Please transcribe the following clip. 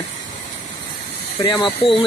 Прямо полный.